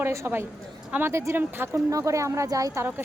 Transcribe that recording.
করে সবাই। আমাদের যেরকম ঠাকুরনগরে আমরা যাই।